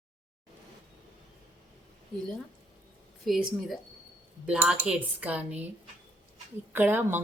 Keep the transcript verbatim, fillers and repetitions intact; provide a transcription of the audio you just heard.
ఇలా ఫేస్ మీద black heads కానీ ఇక్కడ.